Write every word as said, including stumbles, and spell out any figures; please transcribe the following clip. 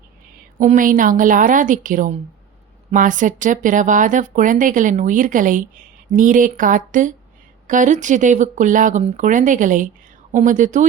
உம்மை நாங்கள் ஆராதிக்கிறோம். மாசற்ற பிறவாத குழந்தைகளின் உயிர்களை நீரே காத்து, கருச்சிதைவுக்குள்ளாகும் குழந்தைகளை உமது தூய.